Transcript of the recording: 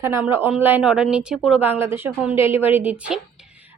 এখানে আমরা online order নিচ্ছি, পুরো বাংলাদেশে হোম ডেলিভারি দিচ্ছি।